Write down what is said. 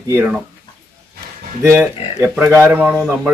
തീരണം. ഇത് എപ്രകാരമാണോ നമ്മൾ.